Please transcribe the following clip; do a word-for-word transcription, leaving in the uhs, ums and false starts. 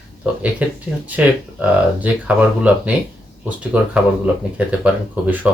তো এক্ষেত্রে হচ্ছে যে খাবারগুলো আপনি, পুষ্টিকর খাবারগুলো আপনি খেতে পারেন খুবই সহজ।